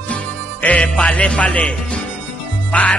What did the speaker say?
Épale, épale.